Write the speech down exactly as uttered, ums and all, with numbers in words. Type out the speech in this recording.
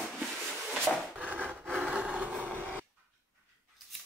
(no speech)